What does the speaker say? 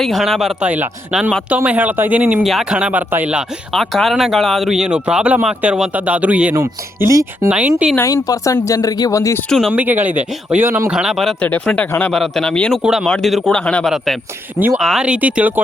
ಹಣ ಬರ್ತಾ ಇಲ್ಲ? ನಾನು ಮತ್ತೊಮ್ಮೆ ಹೇಳ್ತಾ ಇದ್ದೀನಿ, ನಿಮ್ಗೆ ಯಾಕೆ ಹಣ ಬರ್ತಾ ಇಲ್ಲ, ಆ ಕಾರಣಗಳಾದರೂ ಏನು, ಪ್ರಾಬ್ಲಮ್ ಆಗ್ತಾ ಇರುವಂಥದ್ದಾದರೂ ಏನು? ಇಲ್ಲಿ 99% ಜನರಿಗೆ ಒಂದಿಷ್ಟು ನಂಬಿಕೆಗಳಿದೆ, ಅಯ್ಯೋ ನಮ್ಗೆ ಹಣ ಬರುತ್ತೆ, ಡೆಫಿನೆಟಾಗಿ ಹಣ ಬರುತ್ತೆ, ನಾವು ಏನು ಕೂಡ ಮಾಡದಿದ್ರು ಕೂಡ ಹಣ ಬರುತ್ತೆ. ನೀವು ಆ ರೀತಿ ತಿಳ್ಕೊಳ್ಳಿ.